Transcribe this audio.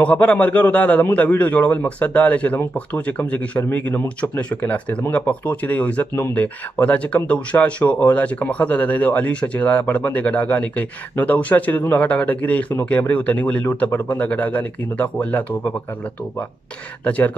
نو خبره مرګرو دا ده، زموږ د ویډیو جوړول مقصد دا دی چې زموږ پښتو چې کوم ځای کې شرمېږي نو موږ چوپ نه شو کېناستی. زموږ پښتو چې دی یو عزت نوم دی، او دا چې کوم د اوشا شو او دا چې کومه ښځه ده د علیشه چې دا بړبندې ګډاګانې کوي، نو د اوشا چې دونه غټه غټه ږیره ایښي، نو کیمرې ورته نیولې لور ته بړبنده ګډاګانې کوي، نو دا خو والله توبه پکار ده، توبه. دا چې.